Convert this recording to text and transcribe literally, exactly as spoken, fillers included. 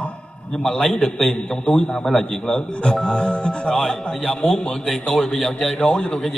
Nhưng mà lấy được tiền trong túi tao mới là chuyện lớn. Rồi bây giờ muốn mượn tiền tôi, bây giờ chơi đố cho tôi cái gì?